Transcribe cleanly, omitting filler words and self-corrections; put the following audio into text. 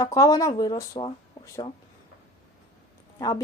Така вона виросла. Все.